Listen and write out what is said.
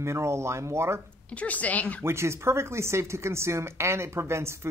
Mineral lime water. Interesting. Which is perfectly safe to consume, and it prevents food.